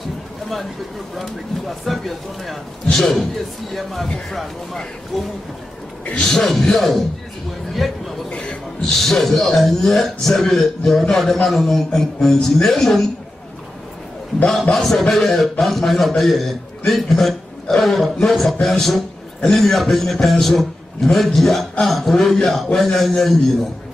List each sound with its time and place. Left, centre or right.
1.1 s a man's voice: centre
5.1 s a man's voice: centre
8.3 s a man's voice: centre
14.5 s a man's voice: centre